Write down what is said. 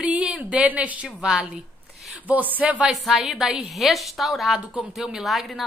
Surpreender neste vale. Você vai sair daí restaurado com o teu milagre na